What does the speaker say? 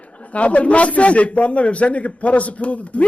Abla nasıl bir Kaldırmazsın. zevk bu anlamıyorum. Sen diyor ki parası pulu.